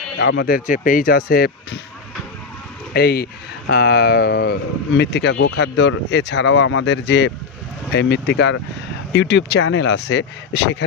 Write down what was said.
আমাদের যে পেজ আছে এই মৃত্তিকা গোখাদ্যর, এছাড়াও আমাদের যে এই মৃত্তিকার ইউটিউব চ্যানেল আছে সেখানে।